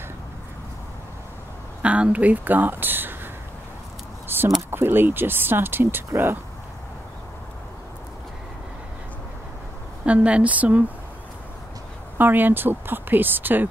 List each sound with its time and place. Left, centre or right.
1.8 s speech: centre
4.6 s speech: right
10.0 s a woman's voice: centre
12.2 s speech: right